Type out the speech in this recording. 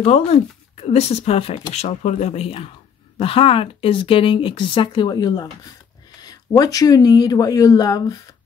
Golden, this is perfect. I'll put it over here. The heart is getting exactly what you love. What you need, what you love.